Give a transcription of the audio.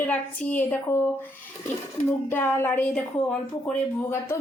রাখছি। এ দেখো মুগ ডাল, আর এই দেখো অল্প করে ভোগ। তো।